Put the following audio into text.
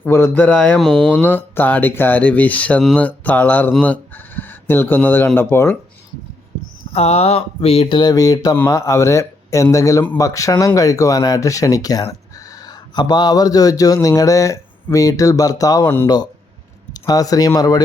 വൃദ്ധരായ മൂന്ന് താടിക്കാർ വിശന്ന് തളർന്ന് നിൽക്കുന്നത് കണ്ടപ്പോൾ ആ വീട്ടിലെ വീട്ടമ്മ അവരെ എന്തെങ്കിലും ഭക്ഷണം കഴിക്കുവാനായിട്ട് ക്ഷണിക്കുകയാണ്. അപ്പോൾ അവർ ചോദിച്ചു, നിങ്ങളുടെ വീട്ടിൽ ഭർത്താവുണ്ടോ? ആ സ്ത്രീ മറുപടി.